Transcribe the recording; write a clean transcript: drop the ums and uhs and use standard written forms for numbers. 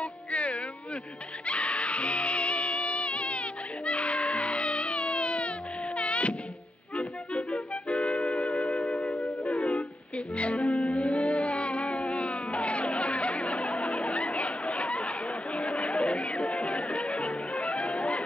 Again.